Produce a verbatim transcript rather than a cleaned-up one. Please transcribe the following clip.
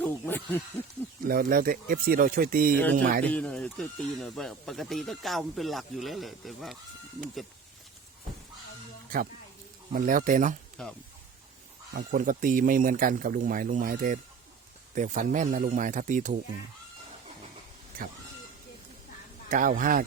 ถูกไหม แล้วแล้วแต่ FC เราช่วยตีลุงหมายดิ ช่วยตีหน่อยช่วยตีหน่อยว่าปกติถ้าเก้ามันเป็นหลักอยู่แล้วแหละแต่ว่ามันจะ ครับ มันแล้วแต่เนาะ ครับ บางคนก็ตีไม่เหมือนกันกับลุงหมายลุงหมายแต่แต่ฝันแม่นนะลุงหมายถ้าตีถูกเนี่ยครับเก้าห้า